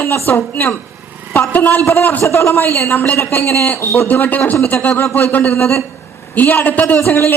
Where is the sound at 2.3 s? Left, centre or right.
Left.